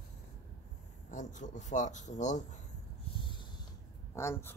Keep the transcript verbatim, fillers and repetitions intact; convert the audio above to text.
Ants at the flats tonight. Ants.